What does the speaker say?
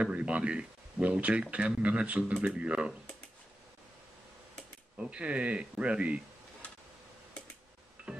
Everybody, we'll take 10 minutes of the video. Okay, ready.